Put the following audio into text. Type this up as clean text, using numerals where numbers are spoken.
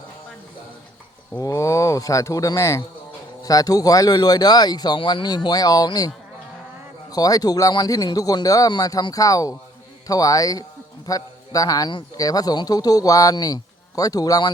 โอ้ สาธุเด้อแม่ สาธุ ขอให้รวยๆ เด้อ อีก 2 วันนี่หวยออกนี่ ขอให้ถูกรางวัลที่ 1 ทุกคนเด้อ มาทำข้าวถวายภัตตาหารแก่พระสงฆ์ทุกๆ วันนี่ ขอให้ถูกรางวัล